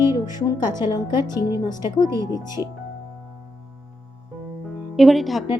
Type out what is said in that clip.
রসুন, কাঁচা লঙ্কা, চিংড়ি মাছটাকেও দিয়ে দিচ্ছি। এবারে ঢাকনা।